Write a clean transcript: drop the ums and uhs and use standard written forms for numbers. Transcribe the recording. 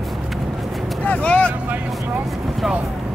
Ciao.